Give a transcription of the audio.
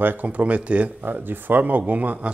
Vai comprometer de forma alguma a